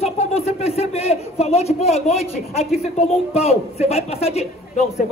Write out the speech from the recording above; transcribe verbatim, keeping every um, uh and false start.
Só pra você perceber, falou de boa noite, aqui você tomou um pau. Você vai passar de... Não, você vai...